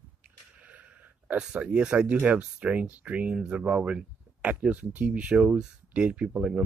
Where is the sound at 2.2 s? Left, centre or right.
Centre.